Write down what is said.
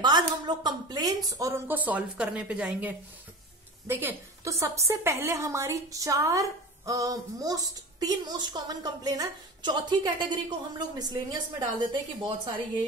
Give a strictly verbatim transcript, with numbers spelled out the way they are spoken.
बाद हम लोग कंप्लेन्स और उनको सॉल्व करने पे जाएंगे। देखिए, तो सबसे पहले हमारी चार मोस्ट तीन most common complain है। चौथी कैटेगरी को हम लोग मिसलेनियस में डाल देते हैं कि बहुत सारी ये।